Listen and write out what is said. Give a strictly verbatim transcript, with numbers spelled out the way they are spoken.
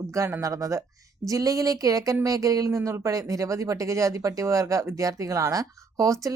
ഉദ്ഘാടനം നടന്നത്. ജില്ലയിലെ കിഴക്കൻ മേഖലയിൽ നിന്നുൾപ്പെടെ നിരവധി പട്ടികജാതി പട്ടികവർഗ വിദ്യാർത്ഥികളാണ് ഹോസ്റ്റൽ.